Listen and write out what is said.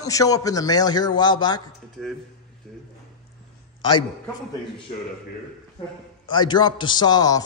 Show up in the mail here a while back? It did. It did. A couple things showed up here. I dropped a saw off.